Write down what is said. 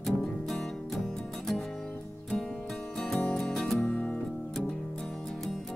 (no speech)